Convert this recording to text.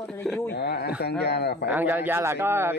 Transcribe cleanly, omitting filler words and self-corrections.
Vui. Ăn tăng gia là phải. Ăn gia là có.